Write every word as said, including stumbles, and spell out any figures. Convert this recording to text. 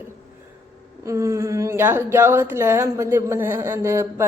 ஜாதகத்தில் வந்து அந்த.